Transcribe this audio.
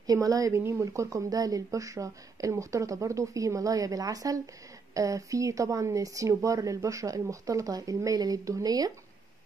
هيمالايا بالنيم والكركم ده للبشره المختلطة برضو. في هيمالايا بالعسل، في طبعا سينوبار للبشره المختلطة المايله للدهنيه.